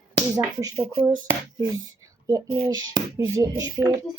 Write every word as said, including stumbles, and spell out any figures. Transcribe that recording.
yüz altmış dokuz, yüz yetmiş, yüz yetmiş bir.